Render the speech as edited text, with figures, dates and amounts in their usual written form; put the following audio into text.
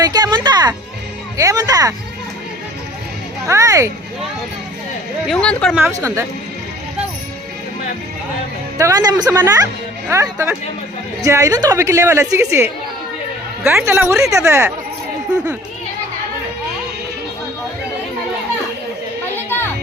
ಏಕೆ ಮುಂತ ಏ ಮುಂತ ಓಯ್ ಇವಂಗಂದ್ ಕೊಡು ಮಾವಿಸ್ಕೊಂತ ತಗೊಂಡೆ ಮುಸಮನ ತಗೊಂಡ್ ಇದನ್ ತಗೋಬೇಕಿಲ್ಲ ಲಸಿಗಿಸಿ ಗಂಟೆಲ್ಲ ಉರಿತದ.